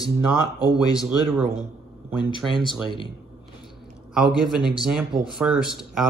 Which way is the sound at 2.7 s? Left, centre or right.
Centre.